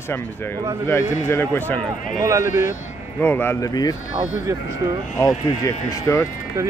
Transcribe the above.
Sən bizə, izləyicimiz elə qoy səninlə. 051 051 674 674.